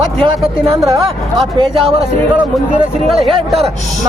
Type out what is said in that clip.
ಮತ್ತೆ ಹೇಳಕತ್ತೀನಿ ಅಂದ್ರ ಆ ಪೇಜಾವರ ಶ್ರೀಗಳು, ಮುಂದಿನ ಶ್ರೀಗಳು ಹೇಳ್ಬಿಟ್ಟಾರ.